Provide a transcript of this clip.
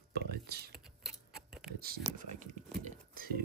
But let's see if I can get it to.